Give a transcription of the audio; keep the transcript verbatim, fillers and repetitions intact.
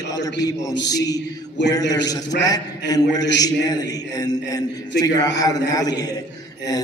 Other people and see where there's a threat and where there's humanity and, and figure out how to navigate it. And